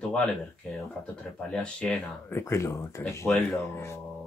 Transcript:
Uguale perché ho fatto tre pali a scena E quello e quello.